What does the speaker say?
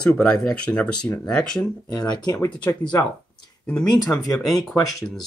Too, but I've actually never seen it in action, and I can't wait to check these out. In the meantime, if you have any questions,